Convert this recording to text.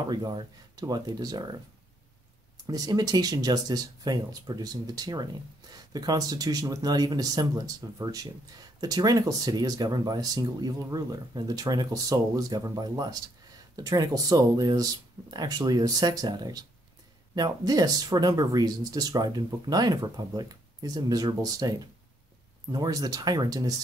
Regard to what they deserve. This imitation justice fails, producing the tyranny, the constitution with not even a semblance of virtue. The tyrannical city is governed by a single evil ruler, and the tyrannical soul is governed by lust. The tyrannical soul is actually a sex addict. Now, this, for a number of reasons described in Book 9 of Republic, is a miserable state. Nor is the tyrant in a